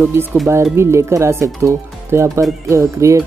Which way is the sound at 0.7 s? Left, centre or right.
Right.